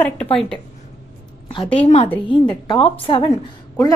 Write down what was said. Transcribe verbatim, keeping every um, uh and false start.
Correct point. அதே மாதிரி இந்த டாப் செவன் குள்ள.